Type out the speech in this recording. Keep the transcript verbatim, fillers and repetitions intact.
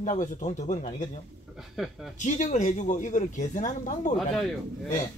한다고 해서 돈을 더 버는 거 아니거든요. 지적을 해주고 이거를 개선하는 방법을 맞아요. 가르쳐요. 예.